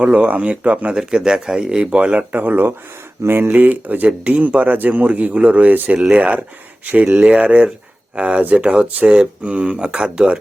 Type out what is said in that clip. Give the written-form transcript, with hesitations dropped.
হলো, আমি একটু আপনাদেরকে দেখাই, এই ব্রয়লারটা হলো মেনলি ওই যে ডিম পাড়া যে মুরগিগুলো রয়েছে লেয়ার, সেই লেয়ারের যেটা হচ্ছে খাদ্য আর।